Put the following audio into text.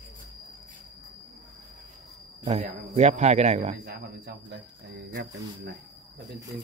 Đây, ghép hai cái này vào. Giá vào bên trong đây, ghép cái này. Bên.